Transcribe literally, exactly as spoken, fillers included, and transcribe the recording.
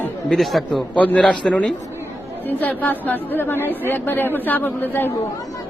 বিদেশ থাকতো। কতদিন ধরে আসতেন উনি? তিন চার পাঁচ মাস ধরে বানাইছে, একবার এখন আবার বলে যাইবো।